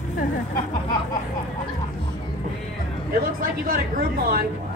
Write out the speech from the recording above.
It looks like you got a Groupon.